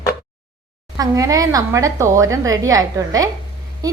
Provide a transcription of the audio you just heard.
അങ്ങനെ നമ്മുടെ തോരൻ റെഡി ആയിട്ടുണ്ട്.